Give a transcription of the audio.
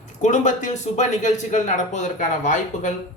குடும்பத்தில் சுப நிகழ்ச்சிகள் நடப்பதற்கான வாய்ப்புகள்.